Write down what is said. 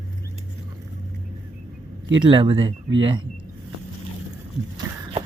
કેટલા બધા વ્યા.